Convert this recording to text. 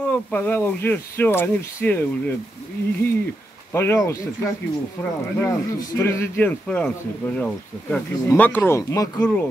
Пожалуйста, уже все, они все уже. И, пожалуйста, как его Франция, президент Франции, пожалуйста, как его? Макрон. Макрон.